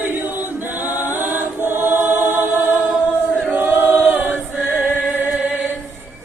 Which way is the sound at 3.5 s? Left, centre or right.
Right.